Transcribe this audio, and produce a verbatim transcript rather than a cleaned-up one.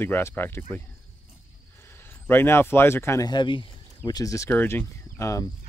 Grass practically. Right now, flies are kind of heavy, which is discouraging. Um,